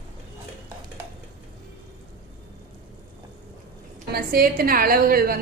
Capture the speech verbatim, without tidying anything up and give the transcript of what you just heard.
நம்ம சேர்த்துன அளவுகள் வந்து.